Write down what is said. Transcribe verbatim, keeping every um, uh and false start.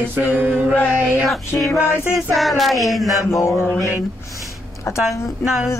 Hooray, up she rises early in the morning. I don't know.